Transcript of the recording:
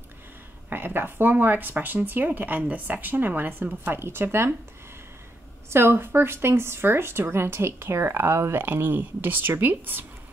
All right, I've got four more expressions here to end this section. I want to simplify each of them. So first things first, we're going to take care of any distributes.